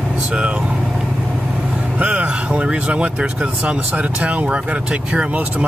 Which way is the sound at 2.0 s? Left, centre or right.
Right.